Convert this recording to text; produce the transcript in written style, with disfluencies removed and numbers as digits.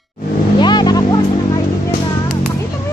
Yan, nakakuha siya ng ID niya na. Pakita mo.